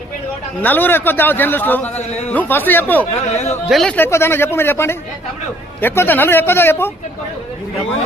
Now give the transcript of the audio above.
నలుగురు ఎక్కువద్దా జర్నలిస్టులు? నువ్వు ఫస్ట్ చెప్పు, జర్నలిస్టులు ఎక్కువదానా చెప్పు. మీరు చెప్పండి, ఎక్కువదా? నలుగురు ఎక్కువదా చెప్పు.